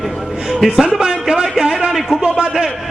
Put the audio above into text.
એ સંતમાં એમ કહેવાય કે આયરાણી કુબો બાંધે.